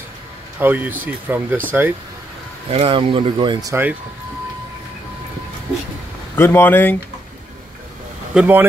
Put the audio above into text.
How you see from this side, and I'm going to go inside. Good morning. Good morning.